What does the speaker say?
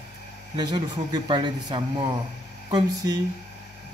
Les gens ne font que parler de sa mort, comme si.